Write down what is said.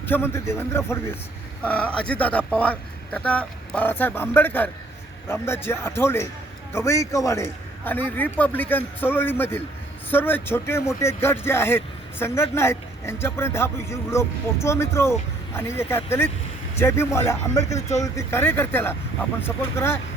मुख्यमंत्री देवेंद्र फडणवीस, अजितदादा पवार तथा बाळासाहेब आंबेडकर, रामदासजी आठवले, गवई कवाडे आणि रिपब्लिकन चळवळीमधील सर्व छोटे मोठे गट जे आहेत, संघटना आहेत, यांच्यापर्यंत हा व्हिडिओ पोचवा मित्र. आणि एका दलित जय भीमवाल्या आंबेडकरी चळवळीतील कार्यकर्त्याला आपण सपोर्ट करा.